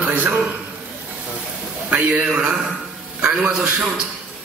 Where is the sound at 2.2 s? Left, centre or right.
Centre.